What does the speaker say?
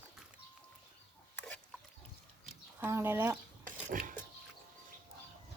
ข้างได้แล้ว